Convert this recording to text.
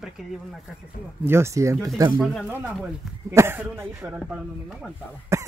Quería una casa así, va. Yo siempre también. Yo tenía un palo de anona, Joel. Quería hacer una ahí, pero el palo no aguantaba.